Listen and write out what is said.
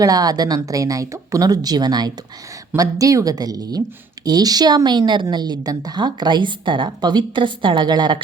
ಆದ ನಂತರ ಏನಾಯಿತು? ಪುನರುಜ್ಜೀವನ ಆಯಿತು. ಮಧ್ಯಯುಗದಲ್ಲಿ ಏಷ್ಯಾ ಮೈನರ್ನಲ್ಲಿದ್ದಂತಹ ಕ್ರೈಸ್ತರ ಪವಿತ್ರ ಸ್ಥಳಗಳ.